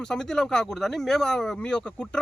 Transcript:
సమితిలం కాకూడదని మేము మీ యొక్క కుట్ర.